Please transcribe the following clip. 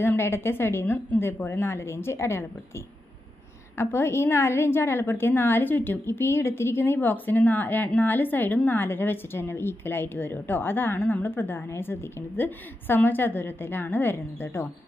നമ്മുടെ ഇടത്തെ സൈഡിൽ നിന്നും ഇതേപോലെ 4.5 ഇഞ്ച് അടയാളപ്പെടുത്തി. അപ്പോൾ ഈ 4.5 ഇഞ്ച് അടയാളപ്പെടുത്തിയ നാല് ചുറ്റും ഇപ്പോൾ ഈ എടുത്തിരിക്കുന്ന ഈ ബോക്സിന് നാല് സൈഡും 4.5 വെച്ചിട്ട് തന്നെ ഈക്വലായിട്ട് വരും കേട്ടോ. അതാണ് നമ്മൾ പ്രധാനമായി ശ്രദ്ധിക്കേണ്ടത്. സമചതുരത്തിലാണ് വരുന്നത് കേട്ടോ.